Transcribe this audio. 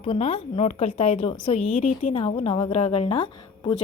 ಪುನಃ ನೋಡ್ಕೊಳ್ತಾ ಇದ್ರು. ಸೊ ಈ ರೀತಿ ನಾವು ನವಗ್ರಹಗಳನ್ನ ಪೂಜೆ.